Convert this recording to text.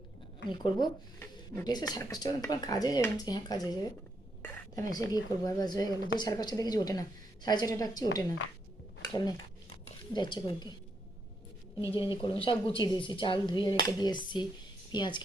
আমি করবো। উঠে এসে 5:30 তোমার কাজে যাবে? আমি বলছি, হ্যাঁ কাজে যাবে। তা আমি এসে গিয়ে করবো। আর বাস হয়ে গেলো। যে 5:30 দেখেছি ওঠে না, 6:30 ডাকছি ওঠে না, চল নে যাচ্ছে করতে, নিজে নিজে করবো। সব গুছিয়ে দিয়েছি, চাল ধুয়ে রেখে দিয়ে এসেছি, পেঁয়াজ।